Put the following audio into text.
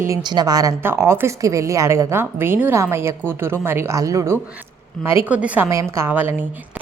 చెల్లించిన వారంతా ఆఫీస్కి వెళ్ళి అడగగా వేణురామయ్య కూతురు మరియు అల్లుడు మరికొద్ది సమయం కావాలని.